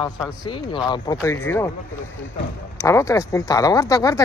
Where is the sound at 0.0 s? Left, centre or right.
Centre.